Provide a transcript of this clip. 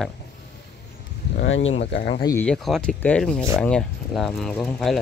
Nhưng mà các bạn thấy gì rất khó thiết kế lắm nha các bạn nha, làm cũng không phải là.